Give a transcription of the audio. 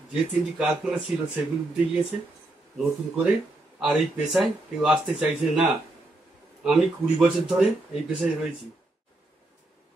যে তিনটি কারখানা ছিল সেগুলো উঠে গিয়েছে, নতুন করে আর এই পেশায় কেউ আসতে চাইছে না। আমি 20 বছর ধরে এই পেশায় রয়েছি।